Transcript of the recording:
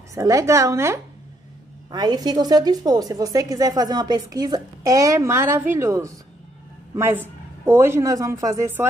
Isso é legal, né? Aí fica ao seu dispor. Se você quiser fazer uma pesquisa, é maravilhoso. Mas hoje nós vamos fazer só